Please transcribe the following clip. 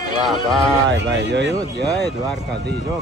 વાહ ભાઈ ભાઈ, જોયું? જય દ્વારકાધીશ.